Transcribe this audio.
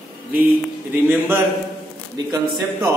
We remember the concept of